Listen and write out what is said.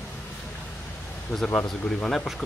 Rezervoar za gorivo ne poškodovan.